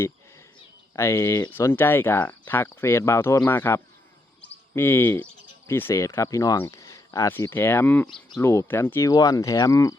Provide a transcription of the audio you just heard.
ไอสนใจก็ทักเฟซบ่าวโทนมาครับ มีพิเศษครับพี่น้อง อาจสิแถมรูปแถมจีวรแถม